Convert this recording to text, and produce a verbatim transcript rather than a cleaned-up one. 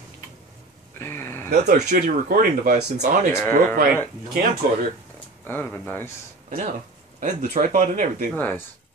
That's our shitty recording device since Onyx broke my Yeah, right. camcorder. That would have been nice. I know. I had the tripod and everything. Nice.